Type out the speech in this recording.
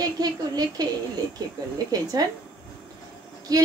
लेखेको लेखै लेखेको लेखै छन्। के?